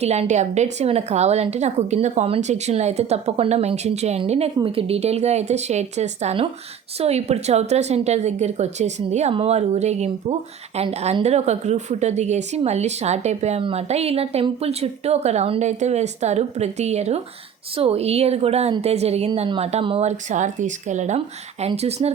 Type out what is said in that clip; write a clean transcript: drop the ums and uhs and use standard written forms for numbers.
ఇలాంటి అప్డేట్స్ ఏమైనా కావాలంటే నాకు కింద కామెంట్ సెక్షన్లో అయితే తప్పకుండా మెన్షన్ చేయండి, నాకు మీకు డీటెయిల్గా అయితే షేర్ చేస్తాను. సో ఇప్పుడు చౌత్రా సెంటర్ దగ్గరికి వచ్చేసింది అమ్మవారి ఊరేగింపు. అండ్ అందరూ ఒక గ్రూప్ ఫోటో దిగేసి మళ్ళీ స్టార్ట్ అయిపోయామన్నమాట. ఇలా టెంపుల్ చుట్టూ ఒక రౌండ్ అయితే వేస్తారు ప్రతి ఇయర్. సో ఈ ఇయర్ కూడా అంతే జరిగిందనమాట, అమ్మవారికి సార్ తీసుకెళ్ళడం. అండ్ చూస్తున్నారు.